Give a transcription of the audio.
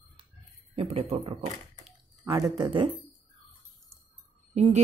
இப்படி போட்டிருக்கோம். அடுத்தது இங்கே.